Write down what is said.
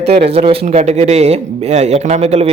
అయితే reservation category economical.